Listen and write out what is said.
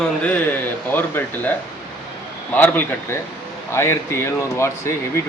வந்து power பெல்ட்டில் marble cutter 1700 watts heavy.